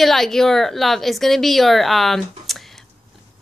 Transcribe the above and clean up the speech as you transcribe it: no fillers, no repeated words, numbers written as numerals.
Like your love is going to be your.